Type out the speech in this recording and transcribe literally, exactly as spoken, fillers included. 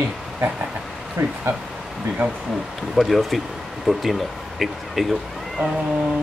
Become, become full. What do you feed? Protein, uh, egg, egg yolk. Uh,